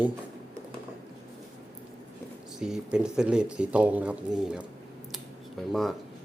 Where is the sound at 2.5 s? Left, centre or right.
Centre.